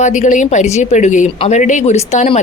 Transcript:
വാദികളെയും പരിചയപ്പെടുകയും അവരുടെ ഗുരുസ്ഥാനം.